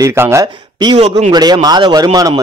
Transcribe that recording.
சொல்லியிருக்காங்க. பிஓக்கு உங்களுடைய மாத வருமானம்.